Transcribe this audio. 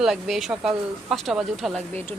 লাগবে, সকাল 5টা বাজে উঠা লাগবে একটু।